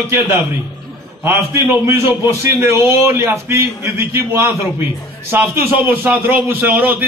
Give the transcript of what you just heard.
Κένταυροι. Αυτοί νομίζω πως είναι όλοι αυτοί οι δικοί μου άνθρωποι. Σε αυτούς όμως τους ανθρώπους θεωρώ ότι